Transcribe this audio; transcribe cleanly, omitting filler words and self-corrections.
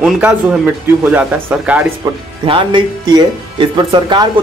उनका जो है मृत्यु हो जाता है। सरकार इस पर ध्यान नहीं देती है, इस पर सरकार को।